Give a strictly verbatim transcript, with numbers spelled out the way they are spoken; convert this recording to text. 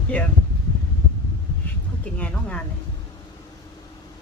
เยี่ยม เขากินไงเนาะงานเนี่ย